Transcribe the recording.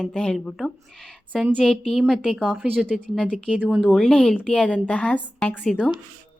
ಅಂತ ಹೇಳ್ಬಿಟ್ಟು. ಸಂಜೆ ಟೀ ಮತ್ತು ಕಾಫಿ ಜೊತೆ ತಿನ್ನೋದಕ್ಕೆ ಇದು ಒಂದು ಒಳ್ಳೆ ಹೆಲ್ತಿಯಾದಂತಹ ಸ್ನ್ಯಾಕ್ಸ್ ಇದು.